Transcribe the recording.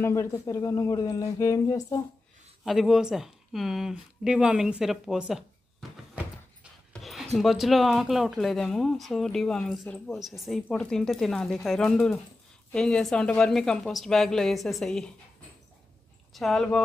అన్నం పెడితే పెరుగన్నం కూడా తినలేక ఏం చేస్తా, అది పోసా, డివార్మింగ్ సిరప్ పోసా. బొజ్జులో ఆకలి అవ్వట్లేదేమో, so deworming syrup పోసేసా. ఈ పూట తింటే తినాలి. ఇక రెండు ఏం చేస్తామంటే వర్మీ కంపోస్ట్ బ్యాగ్లో వేసేసాయి. చాలా బాగుంది.